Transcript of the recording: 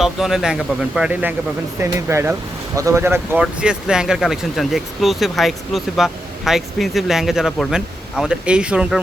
সব ধরনের লেহেঙ্গা পাবেন, পার্টি লেহেঙ্গা পাবেন, সেমি ব্রাইডাল, অথবা যারা গর্জিয়াস লেহেঙ্গার কালেকশন চান, যে exclusive, high exclusive বা হাই এক্সপেন্সিভ লেহেঙ্গা যারা পরবেন, আমাদের এই শোরুমটার।